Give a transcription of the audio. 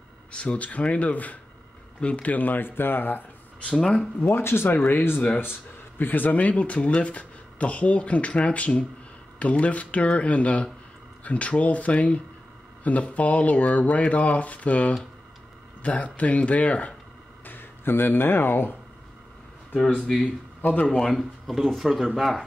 So it's kind of looped in like that. So now watch as I raise this, because I'm able to lift the whole contraption, the lifter and the control thing and the follower right off that thing there. And then now there's the other one a little further back.